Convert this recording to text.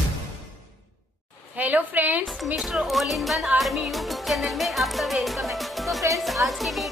Hello friends, mister all in one army YouTube channel में आपका welcome है। तो फ्रेंड्स, आज के